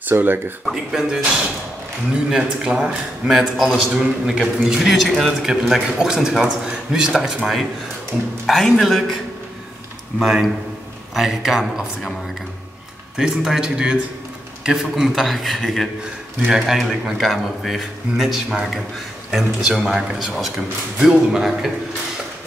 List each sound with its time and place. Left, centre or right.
0.0 s speech: right
0.7 s speech: centre
3.3 s a man's voice: centre
8.5 s a man's voice: centre
10.2 s a man's voice: centre
13.2 s a man's voice: centre
16.4 s a man's voice: centre
20.2 s a man's voice: centre